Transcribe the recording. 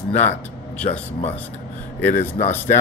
Not just musk. It is nostalgia.